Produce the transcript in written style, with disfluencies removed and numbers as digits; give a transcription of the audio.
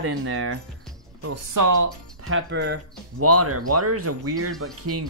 In there. A little salt, pepper, water. Water is a weird but key